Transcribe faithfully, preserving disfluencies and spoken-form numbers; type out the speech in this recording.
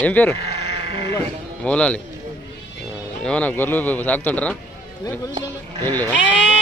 ఏం పేరు? మౌలాలి. ఏమన్నా గొర్రెలు సాకుతుంటారా? ఏం లేవా?